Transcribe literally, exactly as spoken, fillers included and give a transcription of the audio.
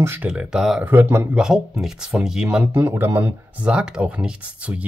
Stille. Da hört man überhaupt nichts von jemandem oder man sagt auch nichts zu